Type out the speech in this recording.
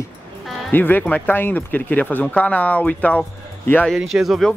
E ver como é que tá indo, porque ele queria fazer um canal e tal. E aí a gente resolveu